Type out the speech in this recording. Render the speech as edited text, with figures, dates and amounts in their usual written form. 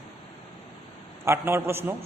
8 নম্বর প্রশ্ন,